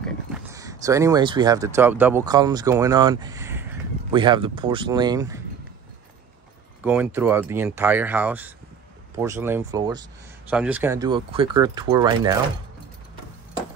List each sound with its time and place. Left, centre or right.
0.0 s speech: centre
6.8 s speech: centre